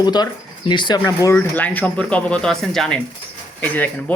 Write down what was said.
কবুতর নিশ্চয়ই আপনার বোল্ড লাইন সম্পর্কে অবগত আছেন, জানেন। এই যে দেখেন।